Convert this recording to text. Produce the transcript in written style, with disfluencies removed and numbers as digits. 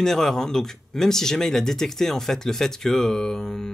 Une erreur, hein. Donc même si Gmail a détecté en fait le fait que